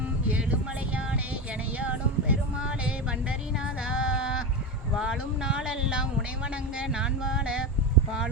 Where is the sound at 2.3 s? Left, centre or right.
Right.